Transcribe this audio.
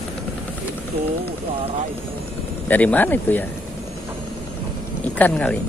Itu suara itu. Dari mana itu ya? Ikan kali.